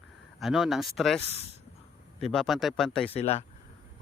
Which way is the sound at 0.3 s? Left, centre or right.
Centre.